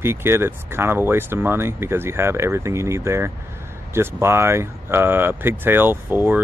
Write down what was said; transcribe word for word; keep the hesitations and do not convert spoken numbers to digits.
P kit, it's kind of a waste of money because you have everything you need there. Just buy uh, a pigtail for